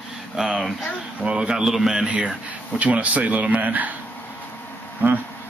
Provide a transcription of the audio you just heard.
Well, I got a little man here. What you want to say, little man? Huh?